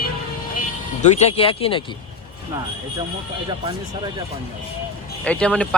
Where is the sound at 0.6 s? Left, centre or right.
Centre.